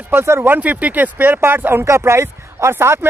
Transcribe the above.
Pulsar 150 के spare parts और उनका प्राइस, और साथ में।